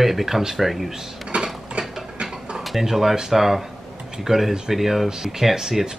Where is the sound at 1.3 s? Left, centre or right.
Right.